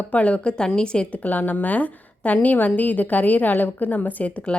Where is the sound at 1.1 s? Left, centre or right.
Left.